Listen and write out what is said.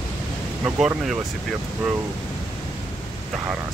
Но горный велосипед был гораздо.